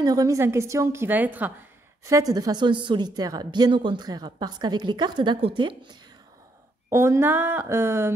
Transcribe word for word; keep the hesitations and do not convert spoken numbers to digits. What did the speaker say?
Une remise en question qui va être faite de façon solitaire, bien au contraire, parce qu'avec les cartes d'à côté, on a euh,